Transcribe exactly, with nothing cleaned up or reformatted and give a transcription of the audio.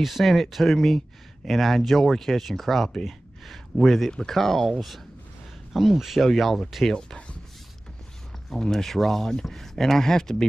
He sent it to me, and I enjoy catching crappie with it because I'm gonna show y'all the tip on this rod, and I have to be